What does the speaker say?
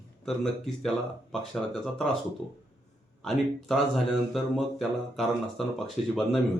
तर नक्कीच त्याला पक्षाला त्याचा त्रास होतो आणि त्रास झाल्यानंतर मग त्याला कारण नसताना पक्षाची बदनामी होते.